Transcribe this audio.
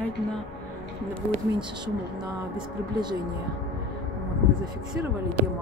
Будет меньше шумов на без приближения. Вот мы зафиксировали, где мы.